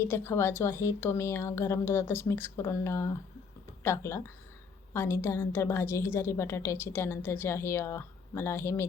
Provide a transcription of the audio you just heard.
इथे खवा जो आहे तो मी गरम दुधातच मिक्स करून टाकला आणि त्यानंतर भाजीही झाली बटाट्याची. त्यानंतर जे आहे मला आहे.